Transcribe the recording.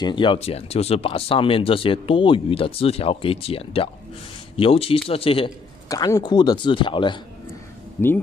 要剪，就是把上面这些多余的枝条给剪掉，尤其是这些干枯的枝条呢，您。